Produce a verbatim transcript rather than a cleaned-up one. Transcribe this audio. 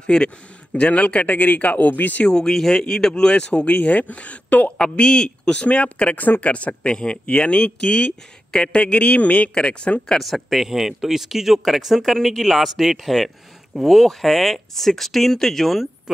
फिर general category का O B C हो गई है, E W S हो गई है, तो अभी उसमें आप करेक्शन कर सकते हैं, यानी कि कैटेगरी में करेक्शन कर सकते हैं। तो इसकी जो करेक्शन करने की लास्ट डेट है वो है सिक्सटीन्थ जून।